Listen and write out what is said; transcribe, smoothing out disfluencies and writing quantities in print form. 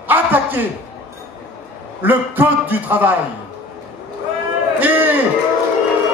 Attaquer le code du travail. Et